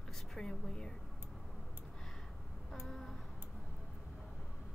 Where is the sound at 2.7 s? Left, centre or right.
Centre.